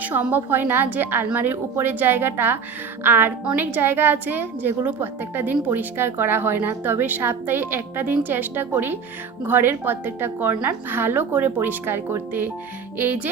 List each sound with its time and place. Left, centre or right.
0.0 s a woman's voice: right